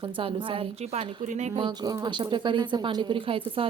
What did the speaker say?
पण चालूच आहे. बाहेरची पानीपुरी नाही खायची, मग अशा प्रकारे कुरकुरे पण नाही हिचं पाणीपुरी खायचे. खायचं चालू.